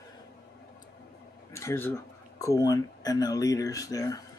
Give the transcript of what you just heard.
Here's a cool one, NL leaders there.